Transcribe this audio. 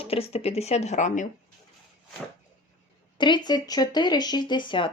350 грамів. 34,60.